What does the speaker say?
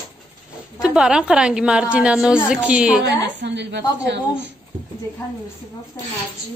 Ту барам қаранги Мардина нозики. Ба бобом декани.